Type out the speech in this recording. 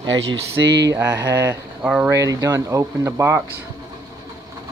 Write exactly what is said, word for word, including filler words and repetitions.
As you see, I have already done open the box.